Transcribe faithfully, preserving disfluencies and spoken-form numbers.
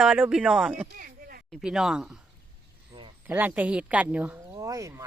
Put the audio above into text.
ต่อเด้อพี่น้อง พี่น้อง กำลังจะเฮ็ดกันอยู่ โอ้ย